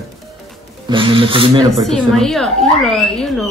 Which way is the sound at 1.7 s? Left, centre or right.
Centre.